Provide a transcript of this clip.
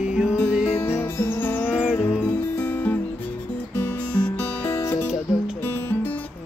Dio mio caro, senza dolce.